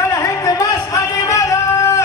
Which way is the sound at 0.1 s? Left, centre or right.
Left.